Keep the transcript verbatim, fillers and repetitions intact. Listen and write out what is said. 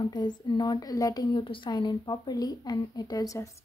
Is not letting you to sign in properly and it is just